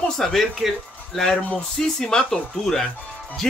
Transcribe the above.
Vamos a ver que la hermosísima tortura.